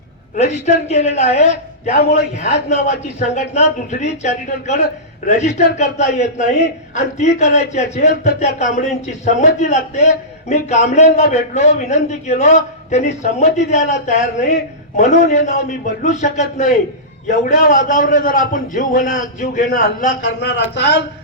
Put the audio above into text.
Register केलेलं आहे. त्यामुळे ह्याच नावाची संघटना दुसरी चॅरिटरकडे रजिस्टर करता येत नाही आणि ती करायची असेल तर त्या कांबळेंची संमती लागते. मी कांबळेंना भेटलो, विनंती केलो, त्यांनी संमती द्यायला तयार नाही, म्हणून हे नाव मी बदलू शकत नाही. एवढ्या वादावर जर आपण जीव घेणं हल्ला करणार असाल.